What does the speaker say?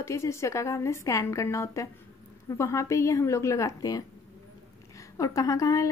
होती है जिस जगह का हमने स्कैन करना होता है, वहाँ पे ये हम लोग लगाते हैं। और कहाँ कहाँ।